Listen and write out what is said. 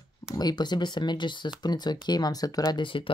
E posibil să mergeți și să spuneți: ok, m-am săturat de situație.